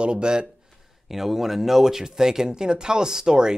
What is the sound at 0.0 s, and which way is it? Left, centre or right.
Speech, centre.